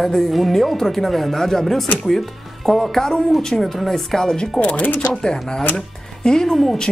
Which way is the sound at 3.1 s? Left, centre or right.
Centre.